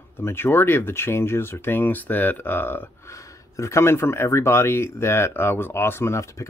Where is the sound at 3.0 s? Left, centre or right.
Left.